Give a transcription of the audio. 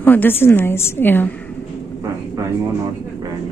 Oh, this is nice. Yeah. Prime or not prime.